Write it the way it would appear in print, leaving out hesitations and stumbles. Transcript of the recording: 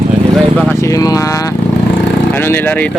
Iba-iba kasi yung mga ano nila rito.